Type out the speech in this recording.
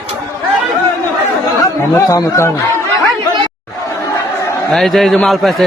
থামো থামো থামো। এই যে মাল পাইছে।